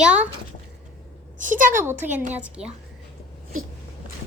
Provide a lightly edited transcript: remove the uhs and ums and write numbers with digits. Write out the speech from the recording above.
시작을 못하겠네요, 저기요.